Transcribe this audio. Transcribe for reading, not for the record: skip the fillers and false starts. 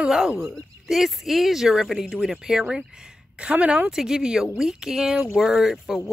Hello, this is your Reverend Edwina Perrin coming on to give you your weekend word for